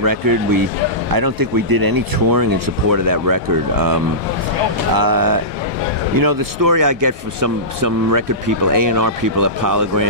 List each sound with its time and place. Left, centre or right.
0.0 s speech: right